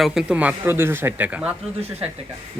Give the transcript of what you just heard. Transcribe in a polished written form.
কিন্তু মাত্র 260 টাকা। মাত্র 260 টাকা।